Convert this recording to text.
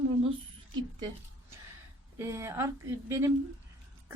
Hamurumuz gitti. Benim.